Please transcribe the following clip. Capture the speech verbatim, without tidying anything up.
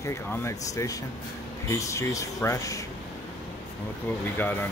Cake on that station, pastries fresh. Look what we got on.